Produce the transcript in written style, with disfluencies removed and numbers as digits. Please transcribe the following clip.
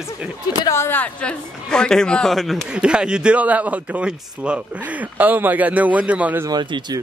She did all that just going slow. In one. Yeah, you did all that while going slow. Oh my god, no wonder mom doesn't want to teach you.